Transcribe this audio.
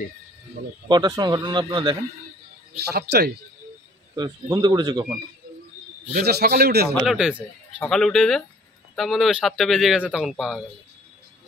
কটার সময় ঘটনা আপনারা দেখেন? 7টায়। তো ঘুম থেকে উঠেছে কখন? উঠেছে সকালে উঠেছে। সকালে উঠেছে, তার মধ্যে ওই 7টা বেজে গেছে তখন পাওয়া গেল।